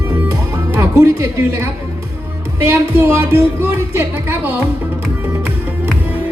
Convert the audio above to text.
คู่ที่ 7 ยืนเลยครับ เตรียมตัวดูคู่ที่ 7 นะครับผม